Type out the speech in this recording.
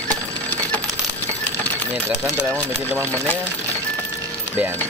Mientras tanto le vamos metiendo más monedas. Vean,